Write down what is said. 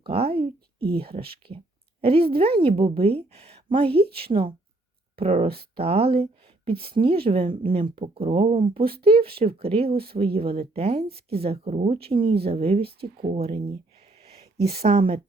Шукають іграшки. Різдвяні боби магічно проростали під сніжним покровом, пустивши в кригу свої велетенські, закручені й завивисті корені. І саме